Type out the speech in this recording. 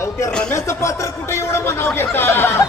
अहो, ते रम्याचं पात्र कुठे एवढं मनाव घेता?